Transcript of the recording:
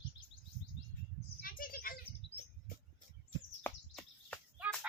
கச்சிச்சு கல்லு.